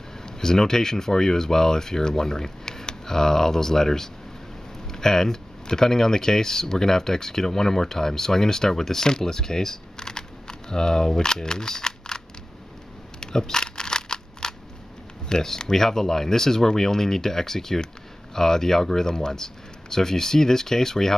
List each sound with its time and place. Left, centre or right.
0.2 s speech: centre
13.2 s camera: centre
15.2 s speech: left